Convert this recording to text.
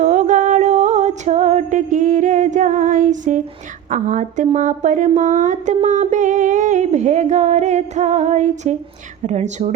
ગાળો છટકી રે જાય છે. આત્મા પરમાત્મા બે ભેગા રે થાય છે. રણછોડ.